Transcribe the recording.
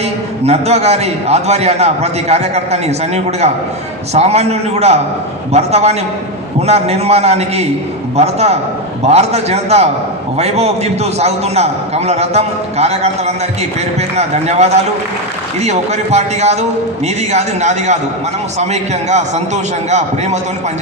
నద్వా గారి ఆధ్వర్యాన ప్రతి కార్యకర్తని సైనికుడిగా, సామాన్యుడిని కూడా భరతవాణి పునర్నిర్మాణానికి భారత జనతా వైభవ దీప్తో సాగుతున్న కమల రథం కార్యకర్తలందరికీ పేరు పేరున ధన్యవాదాలు. ఇది ఒక్కరి పార్టీ కాదు, నీది కాదు, నాది కాదు. మనము సమైక్యంగా, సంతోషంగా, ప్రేమతో పనిచేస్తాం.